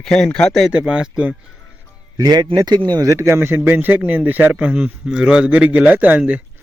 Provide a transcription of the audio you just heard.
ખેઈને ખાતા હતા, પણ આજ તો લેટ નથી કે નહીં, ઝટકા મશીન બેન છે કે નહીં, અંદર 4-5 રોજ ગરી ગયેલા હતા અંદર.